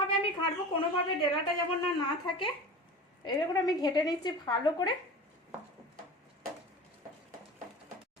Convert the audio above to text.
আমি ঘাঁটবো, কোনোভাবে ডেলাটা যেমন না থাকে। এরকম আমি ঘেটে নিচ্ছি ভালো করে।